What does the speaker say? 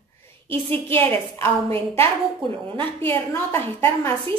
Y si quieres aumentar músculo, unas piernotas, estar macizo,